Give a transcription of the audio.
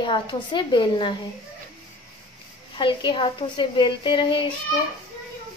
हाथों से बेलना है, हल्के हाथों से बेलते रहे इसको।